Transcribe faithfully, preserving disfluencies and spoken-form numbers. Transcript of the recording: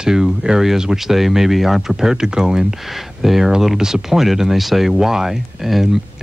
To areas which they maybe aren't prepared to go in, they are a little disappointed and they say, why? And